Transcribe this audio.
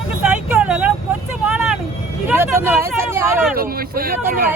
സഹിക്കോളൂ, ഞങ്ങളെ കൊച്ചു മോളാണ്. 21 വയസ്സല്ലേ ആയുള്ളൂ. 21.